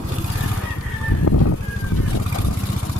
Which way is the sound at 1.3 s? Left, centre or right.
Left.